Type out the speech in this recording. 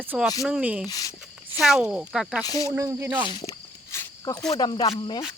สอบหนึ่งนี่ เช้ากะคุหนึ่งพี่น้อง กะคุดำๆ แหม